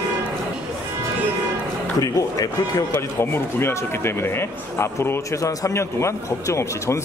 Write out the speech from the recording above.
그리고 애플케어까지 덤으로 구매하셨기 때문에 앞으로 최소한 3년 동안 걱정 없이 전